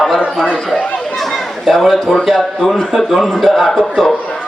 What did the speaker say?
आभार मानायचे आहे, त्यामुळे थोडक्यात 2 मिनिटात आटोपतो.